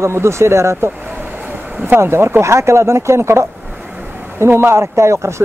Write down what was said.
Muddo sii dheeraato, fahamta? Marka waxaa kale haddana keeni karo inuu, ma aragtayo, qarash.